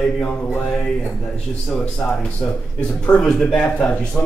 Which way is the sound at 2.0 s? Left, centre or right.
Centre.